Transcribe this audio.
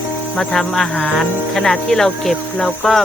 มาทำอาหาร ขณะที่เราเก็บเราก็